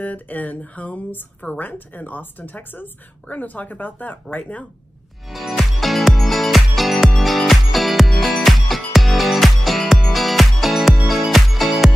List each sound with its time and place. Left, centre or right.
0.0 s speech: left
5.3 s music: centre